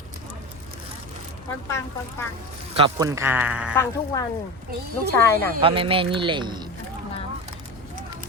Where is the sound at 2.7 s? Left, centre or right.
Centre.